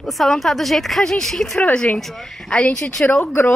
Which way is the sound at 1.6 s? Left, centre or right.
Left.